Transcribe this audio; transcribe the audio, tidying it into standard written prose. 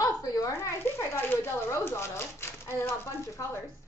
For you, aren't I? I think I got you a Della Rose auto and a bunch of colors.